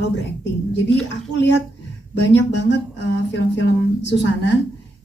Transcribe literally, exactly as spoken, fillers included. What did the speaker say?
Berakting. Jadi aku lihat banyak banget uh, film-film Suzzanna.